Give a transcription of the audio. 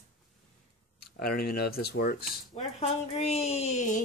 I don't even know if this works. We're hungry.